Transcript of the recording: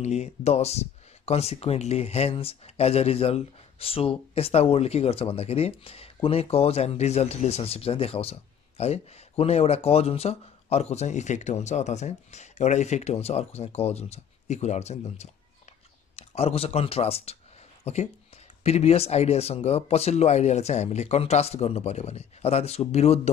Thus, consequently, hence, as a result, so यस्ता वर्डले के गर्छ भन्दाखेरि कुनै cause and result relationship चाहिँ देखाउँछ है। कुनै एउटा कज हुन्छ, अर्को चाहिँ इफेक्ट हुन्छ, अथवा चाहिँ एउटा इफेक्ट हुन्छ, अर्को चाहिँ कज हुन्छ। यी कुराहरू चाहिँ हुन्छ। अर्को छ contrast. Okay, previous आइडियासँग पछिल्लो आइडियालाई चाहिँ हामीले कन्ट्रास्ट गर्नु पऱ्यो भने अथवा त्यसको विरोध।